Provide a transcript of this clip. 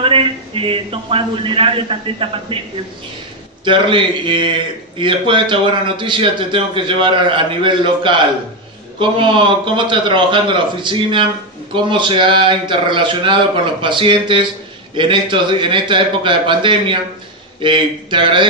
Son más vulnerables ante esta pandemia. Terly, y después de esta buena noticia te tengo que llevar a nivel local. ¿Cómo está trabajando la oficina? ¿Cómo se ha interrelacionado con los pacientes en esta época de pandemia? Te agradezco.